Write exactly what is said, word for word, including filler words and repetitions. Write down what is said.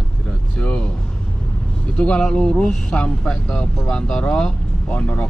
Ngadirejo. Itu kalau lurus sampai ke Purwantoro, Ponorogo.